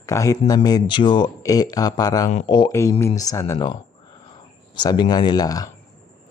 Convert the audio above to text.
Kahit na medyo parang OA minsan, ano. Sabi nga nila,